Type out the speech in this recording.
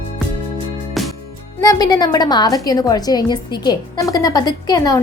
എന്നാൽ പിന്നെ നമ്മുടെ മാവൊക്കെ ഒന്ന് കുഴച്ച് കഴിഞ്ഞ സ്ഥിതിക്ക് നമുക്കെന്നാൽ പതുക്കെ എന്നാൽ.